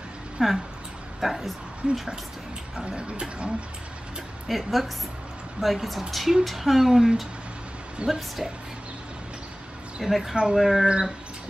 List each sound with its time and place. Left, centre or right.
0.4 s speech: centre
1.8 s speech: right
4.5 s speech: centre
8.0 s speech: right
10.0 s speech: centre